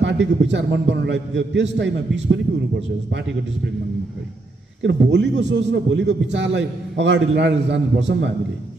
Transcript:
पार्टीको विचार मन पराउनलाई त्यस टाइममा विष पनि पिउनुपर्छ पार्टीको डिसिप्लिन मान्नुको लागि। किन भोलिको सोच र भोलिको विचारलाई अगाडि लाएर जानुपर्छ नि त हामीले।